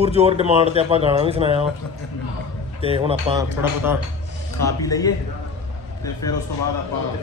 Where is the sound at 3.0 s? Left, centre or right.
Centre.